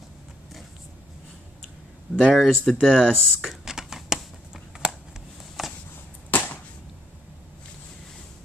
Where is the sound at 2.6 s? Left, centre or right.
Centre.